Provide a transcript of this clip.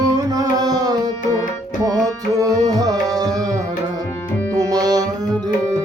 না তো পথহারা তোমারে।